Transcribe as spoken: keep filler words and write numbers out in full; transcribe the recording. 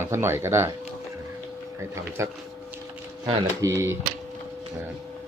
สักหน่อยก็ได้ ให้ทำสัก ห้านาที นะ